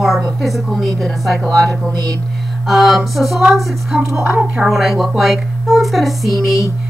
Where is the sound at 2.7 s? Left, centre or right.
Centre.